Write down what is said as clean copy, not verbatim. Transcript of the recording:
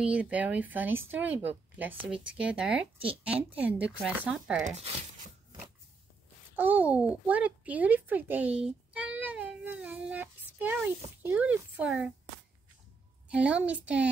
Read a very funny storybook. Let's read together. The Ant and the Grasshopper. Oh, what a beautiful day. La la la la la la. It's very beautiful. Hello, Mr.